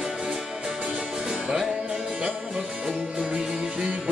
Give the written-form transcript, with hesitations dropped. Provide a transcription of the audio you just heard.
Last time I saw Marie, she's